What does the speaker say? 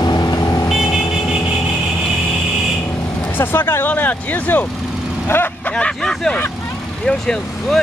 Essa sua gaiola é a diesel? É a diesel? Meu Jesus!